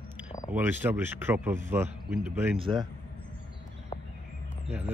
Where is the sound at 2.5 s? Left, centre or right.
Centre.